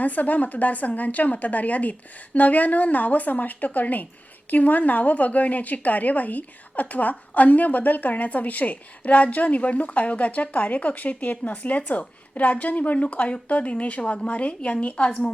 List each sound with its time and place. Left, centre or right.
0.0 s speech: left